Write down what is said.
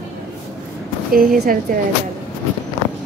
ये है 4500।